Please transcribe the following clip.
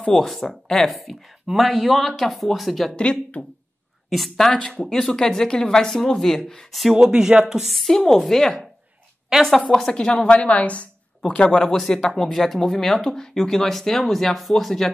Força F maior que a força de atrito estático, isso quer dizer que ele vai se mover. Se o objeto se mover, essa força aqui já não vale mais, porque agora você está com o objeto em movimento e o que nós temos é a força de